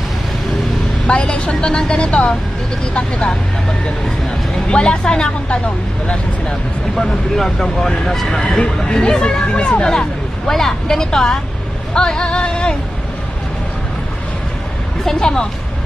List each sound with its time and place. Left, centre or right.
1.0 s a woman's voice: left
4.6 s speech: left
7.0 s speech: centre
8.7 s speech: centre
9.8 s speech: centre
15.0 s speech: centre